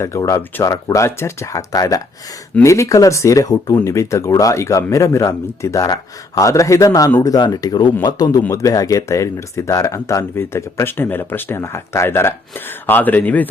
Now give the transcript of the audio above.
ಗೌಡ ವಿಚಾರ ಕೂಡ ಚರ್ಚೆ ಆಗ್ತಾ ಇದೆ. ನೀಲಿ ಕಲರ್ ಸೀರೆ ಹುಟ್ಟು ನಿವೇದಿತಾ ಗೌಡ ಈಗ ಮಿರ ಮಿರ ಮಿಂತಿದ್ದಾರೆ. ಆದ್ರೆ ಇದನ್ನ ನೋಡಿದ ನಟಿಗರು ಮತ್ತೊಂದು ಮದುವೆ ಹಾಗೆ ತಯಾರಿ ನಡೆಸುತ್ತಿದ್ದಾರೆ ಅಂತ ನಿವೇದಿತಾಗೆ ಪ್ರಶ್ನೆ ಮೇಲೆ ಪ್ರಶ್ನೆಯನ್ನ ಹಾಕ್ತಾ ಇದ್ದಾರೆ. ಆದರೆ ನಿವೇದಿತಾ.